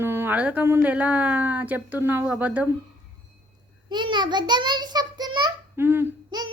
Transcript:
అడగకముందు ఎలా చెప్తున్నావు అబద్ధం? నేను అబద్ధమని చెప్తున్నా. నేను.